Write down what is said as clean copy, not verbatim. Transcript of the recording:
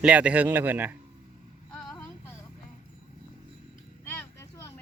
แล้วแต่เฮิงเลยเพิ่นนะ เออ เฮิงเติบเลย แล้วแต่ช่วง